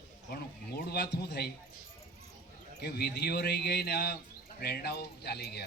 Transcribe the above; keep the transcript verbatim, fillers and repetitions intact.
પણ મૂળ વાત શું થઈ કે વિધિઓ રહી ગઈ ને આ પ્રેરણાઓ ચાલી ગયા.